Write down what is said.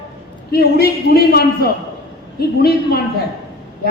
की एवढी गुणी माणसं, ही गुणीच माणसं आहेत.